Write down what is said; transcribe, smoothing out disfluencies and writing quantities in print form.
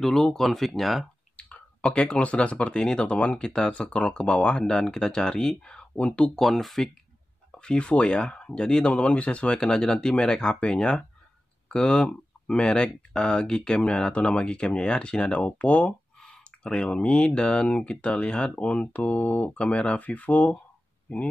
Dulu config-nya. Oke, kalau sudah seperti ini teman-teman, kita scroll ke bawah dan kita cari untuk config Vivo ya. Jadi teman-teman bisa sesuaikan aja nanti merek HP-nya ke merek Gcam-nya atau nama Gcam-nya ya. Di sini ada Oppo, Realme, dan kita lihat untuk kamera Vivo ini.